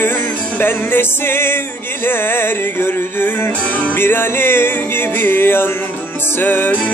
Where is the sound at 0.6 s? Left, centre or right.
Left.